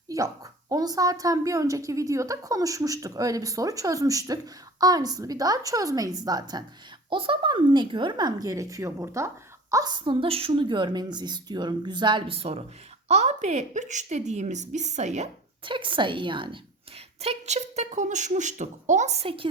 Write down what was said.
Yok. Onu zaten bir önceki videoda konuşmuştuk. Öyle bir soru çözmüştük. Aynısını bir daha çözmeyiz zaten. O zaman ne görmem gerekiyor burada? Aslında şunu görmenizi istiyorum. Güzel bir soru. AB3 dediğimiz bir sayı tek sayı yani. Tek çiftte konuşmuştuk. 18.